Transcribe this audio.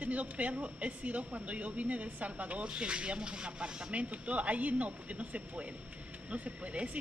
Tenido perro he sido cuando yo vine de El Salvador, que vivíamos en apartamentos, todo, allí no, porque no se puede, no se puede. Es